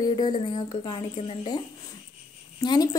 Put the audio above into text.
വീഡിയോയിൽ നിങ്ങൾക്ക് കാണിക്കുന്നുണ്ട്. ഞാനിപ്പോൾ.